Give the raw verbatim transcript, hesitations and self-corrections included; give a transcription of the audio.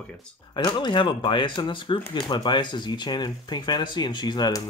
I don't really have a bias in this group because my bias is Yichan in Pink Fantasy, and she's not in